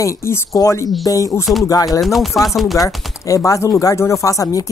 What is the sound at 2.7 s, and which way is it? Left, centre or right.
Speech, left.